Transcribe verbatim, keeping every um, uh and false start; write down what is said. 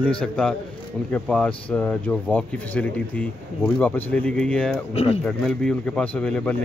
नहीं सकता। उनके पास जो वॉक की फैसिलिटी थी, वो भी वापस ले ली गई है। उनका ट्रेडमिल भी उनके पास अवेलेबल।